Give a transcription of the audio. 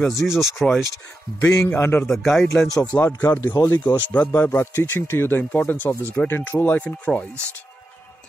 Jesus Christ, being under the guidelines of Lord God, the Holy Ghost, breath by breath, teaching to you the importance of this great and true life in Christ.